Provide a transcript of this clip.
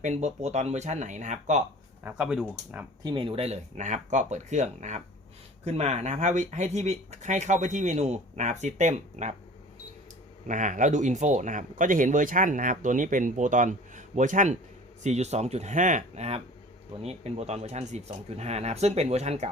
เป็นโปรตอนเวอร์ชันไหนนะครับ ก็นะครับเข้าไปดูนะครับที่เมนูได้เลยนะครับ ก็เปิดเครื่องนะครับ ขึ้นมานะครับให้เข้าไปที่เมนูนะครับ System นะครับ นะฮะแล้วดู Info นะครับ ก็จะเห็นเวอร์ชันนะครับ ตัวนี้เป็นโปรตอนเวอร์ชัน4.2.5 นะครับ ตัวนี้เป็นโปรตอนเวอร์ชัน42.5 นะครับ ซึ่งเป็นเวอร์ชันเก่า